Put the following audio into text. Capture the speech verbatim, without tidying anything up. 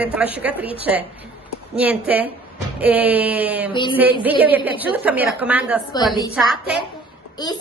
Dentro l'asciugatrice, niente. E Quindi, se il video vi è piaciuto, mi raccomando, spolliciate.